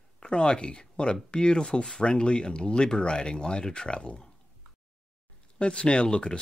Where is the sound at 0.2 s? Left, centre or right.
Left.